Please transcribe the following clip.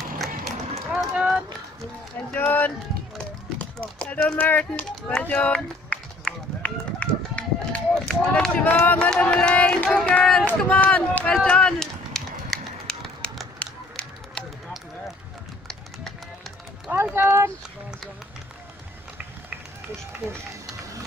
Well done. Well done. Well done, Martin. Well done. Well done, Siobhan. Well done, Elaine. Good girls. Come on. Well done. Well done. Push, push.